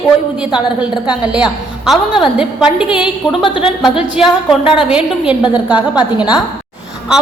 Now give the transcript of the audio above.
ஓய்வூதியதாரர்கள் இருக்காங்க இல்லையா, அவங்க வந்து பண்டிகையை குடும்பத்துடன் மகிழ்ச்சியாக கொண்டாட வேண்டும் என்பதற்காக பார்த்தீங்கன்னா.